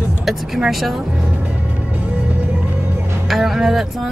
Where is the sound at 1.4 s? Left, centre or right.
Right.